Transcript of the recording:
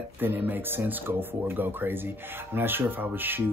Then it makes sense, go for it, go crazy. I'm not sure if I would shoot.